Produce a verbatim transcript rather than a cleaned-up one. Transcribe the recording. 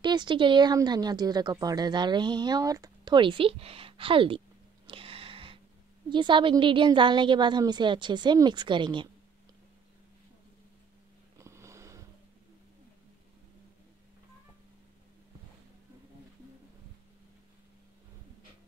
Test के लिए हम धनिया जीरा का पाउडर डाल रहे हैं और थोड़ी सी हल्दी। ये सब इंग्रेडिएंट्स डालने के बाद हम इसे अच्छे से मिक्स करेंगे।